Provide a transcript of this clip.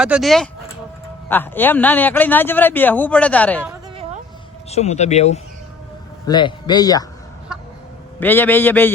તો દે. આ એમ ના નીકળી ના જવરાય, બેહવું પડે તારે. શું હું તો બેહું? લે, બે જા, બે જા, બે જા, બે.